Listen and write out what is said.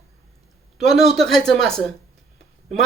तो नव्हतं खायचं मासं.